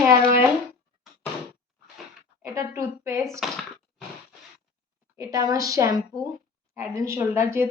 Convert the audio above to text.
Hair oil, এটা toothpaste, এটা আমার shampoo head and shoulder.